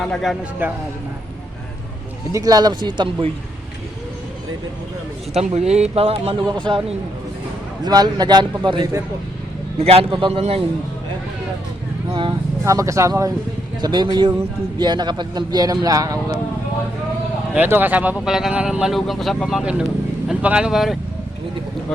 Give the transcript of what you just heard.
Nagano isda. Hindi kilala mo si Tamboy. Driver po namin. Si Tamboy, eh, manuga ko sa ano yun. Nagano pa ba rito? Driver po. Nagano pa ba hanggang ngayon? Magkasama kayo. Sabihin mo yung Biyana, kapatid ng Biyana, malakaw ko. Eto, kasama pa pala ng manugang ko sa pamangkin. No? Ano pangalan pare? Hindi po.